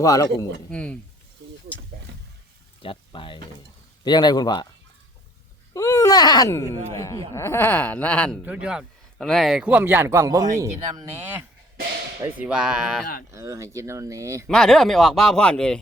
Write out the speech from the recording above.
พ่อเราคุมื้อ จัดไป เป็นยังไงคุณพ่อ นั่น นั่น สุดยอด ในความย่านกล้องบ่มี ให้กินน้ำแหน่ ไปสิว่า เออ ให้กินน้ำแหน่ มาเด้อ ไม่ออกบ่าวพรเอ้ย